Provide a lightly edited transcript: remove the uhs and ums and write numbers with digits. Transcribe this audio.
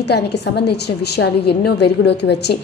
జీవితానికి సంబంధించిన విషయాలు ఎన్నో వెలుగులోకి వచ్చి.